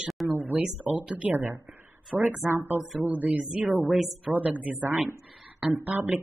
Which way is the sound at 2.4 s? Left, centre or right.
Right.